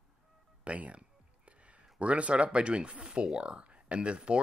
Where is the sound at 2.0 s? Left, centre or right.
Right.